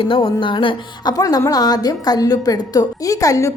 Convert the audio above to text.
ഒന്നാണ്. അപ്പോൾ നമ്മൾ ആദ്യം കല്ലുപ്പെടുത്തു. ഈ കല്ലുപ്പ്.